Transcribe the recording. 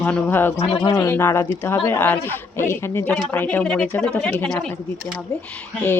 ঘন ঘন ঘন নাড়া দিতে হবে। আর এখানে যখন পানিটাও মরে যাবে তখন এখানে আপনাকে দিতে হবে।